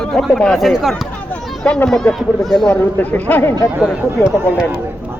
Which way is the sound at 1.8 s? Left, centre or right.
Centre.